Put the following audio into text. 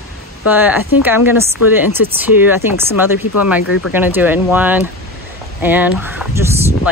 But I think I'm gonna split it into two. I think some other people in my group are gonna do it in one and just